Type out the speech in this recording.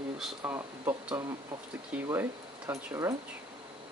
Use a bottom of the keyway tension wrench.